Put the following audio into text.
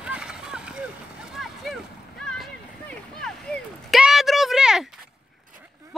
Keihard eroverheen.